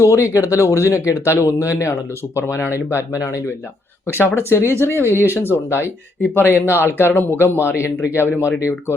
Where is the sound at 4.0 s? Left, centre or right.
Left.